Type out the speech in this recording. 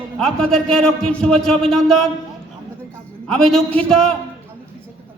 আপনাদেরকে রক্তিম শুভেচ্ছা অভিনন্দন। আমি দুঃখিত।